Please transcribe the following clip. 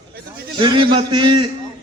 Shrimati.